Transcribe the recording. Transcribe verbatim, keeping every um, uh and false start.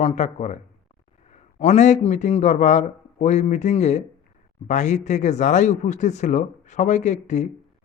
Contact করে। অনেক meeting দরবার, ওই মিটিংয়ে বাহির থেকে যারাই উপস্থিত ছিল সবাইকে একটি।